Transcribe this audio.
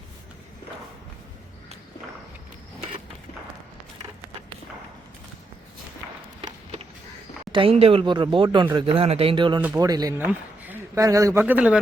Time table போடுற boat ஒன்று இருக்குது. ஆனால் டைம் டேபிள் ஒன்று போடல இன்னும். பாருங்க, அதுக்கு பக்கத்தில்.